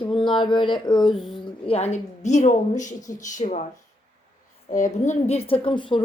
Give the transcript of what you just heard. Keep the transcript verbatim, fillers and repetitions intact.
Bunlar böyle öz, yani bir olmuş iki kişi var. Bunların bir takım sorun.